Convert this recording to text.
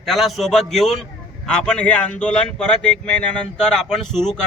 त्याला सोबत घेऊन आपण हे आंदोलन परत एक महिन्यानंतर आपण सुरू.